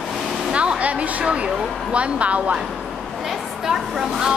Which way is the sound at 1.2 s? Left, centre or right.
Right.